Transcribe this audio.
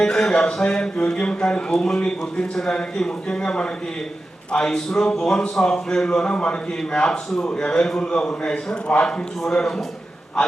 అయితే వ్యవసాయానికి యోగ్యం కాని భూముల్ని గుర్తించడానికి ముఖ్యంగా మనకి ఆ ఇస్రో భువన్ సాఫ్ట్వేర్ లోన మనకి మ్యాప్స్ అవైలబుల్ గా ఉన్నాయి సార్. వాటిని చూడడము.